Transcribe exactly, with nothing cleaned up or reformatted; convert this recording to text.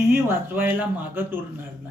वाचवायला मागं उरणार नाही.